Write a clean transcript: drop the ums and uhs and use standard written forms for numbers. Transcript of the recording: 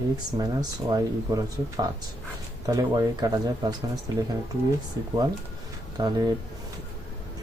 X minus Y equal হচ্ছে 5। তাহলে Y কাটা যায়, প্লাস মাইনাস, তাহলে এখানে two x equal তাহলে।